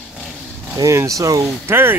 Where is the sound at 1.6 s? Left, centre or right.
Right.